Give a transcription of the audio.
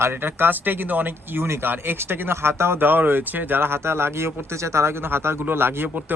আর এটার কাজটাই কিন্তু অনেক ইউনিক। আর এক্সট্রা কিন্তু হাতাও দেওয়া রয়েছে, যারা হাতা লাগিয়ে পড়তে চায় তারা কিন্তু হাতাগুলো লাগিয়ে পড়তে।